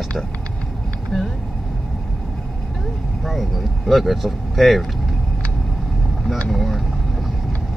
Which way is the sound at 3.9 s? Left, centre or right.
Centre.